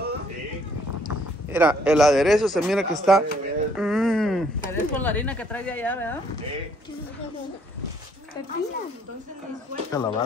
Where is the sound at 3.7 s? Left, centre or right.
Centre.